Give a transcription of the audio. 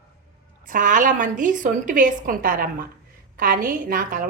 చాలామంది సొంటి వేసుకుంటారమ్మ, కానీ నాకు.